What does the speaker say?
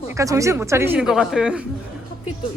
약간 정신 못 차리시는 것 같은. 하필 또.